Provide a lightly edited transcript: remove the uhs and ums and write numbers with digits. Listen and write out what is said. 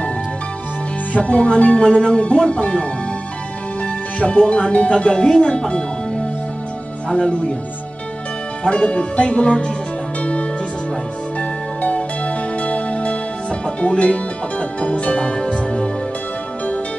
Siya po ang aming manananggol, Panginoon. Siya po ang aming kagalingan, Panginoon. Hallelujah. Father God, we thank you, Lord Jesus Christ, sa patuloy na pagtagpo mo sa bawat isa ngayon.